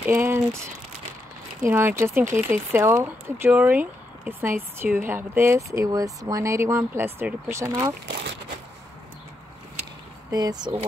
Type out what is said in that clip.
And you know, just in case I sell the jewelry, it's nice to have this. It was $191 plus 30% off. This